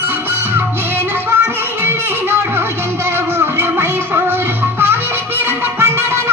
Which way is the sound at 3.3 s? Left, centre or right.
Right.